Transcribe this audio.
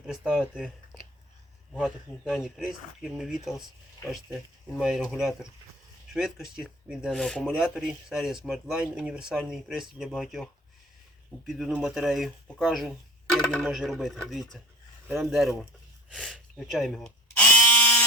Представити багатофункціональний пристрій фірми Vitals. Бачите, він має регулятор швидкості, він йде на акумуляторі, серія SmartLine, універсальний пристрій для багатьох під одну батарею. Покажу, як він може робити. Дивіться, беремо дерево, включаємо його.